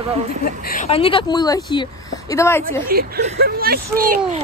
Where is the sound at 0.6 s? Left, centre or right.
Left; by 2.9 s centre.